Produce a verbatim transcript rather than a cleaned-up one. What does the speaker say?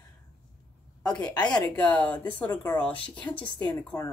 Okay, I gotta go. This little girl, she can't just stay in the corner.